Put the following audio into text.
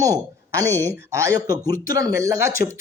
అని ఆ యొక్క గుర్తులను మెల్లగా చెప్తూ.